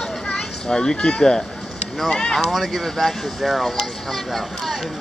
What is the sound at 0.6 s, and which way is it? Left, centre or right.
Speech, left.